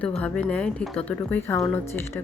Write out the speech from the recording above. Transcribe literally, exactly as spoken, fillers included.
ভাবে নেয় ঠিক ততটুকুই খাওয়ানোর চেষ্টা।